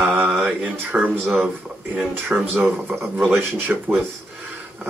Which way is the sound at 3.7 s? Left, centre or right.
Right.